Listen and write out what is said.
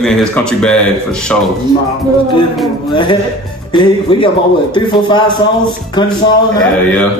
In his country bag for sure. Nah, most definitely, boy. We got about what, 3, 4, 5 songs, country songs now? Yeah.